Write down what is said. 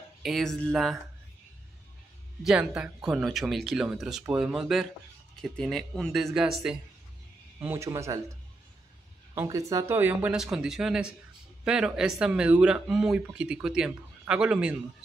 Es la llanta con 8000 kilómetros. Podemos ver que tiene un desgaste mucho más alto, aunque está todavía en buenas condiciones, pero esta me dura muy poquitico tiempo. Hago lo mismo.